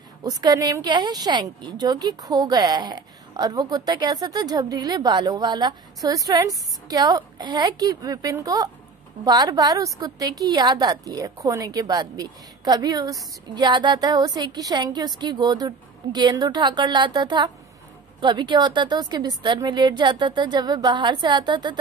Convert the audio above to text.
उसका नेम क्या है? शैंकी, जो कि खो गया है। और वो कुत्ता कैसा था? झबरीले बालों वाला। सो स्टूडेंट्स, क्या है कि विपिन को बार बार उस कुत्ते की याद आती है खोने के बाद भी। कभी उस याद आता है उसे कि शैंकी उसकी गेंद उठाकर लाता था। कभी क्या होता था, उसके बिस्तर में लेट जाता था। जब वह बाहर से आता था।